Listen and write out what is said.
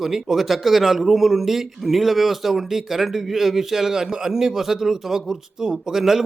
ఒక చక్కగా 4 రూములు ఉండి, నీళ్ల వ్యవస్థ ఉండి, కరెంటు విషయాలుగా అన్ని వసతులు సమకూర్చుతూ ఒక నలుగురు.